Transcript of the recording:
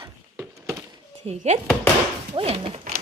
Тэгээд ой яана.